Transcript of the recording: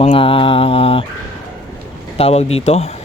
Mga tawag dito.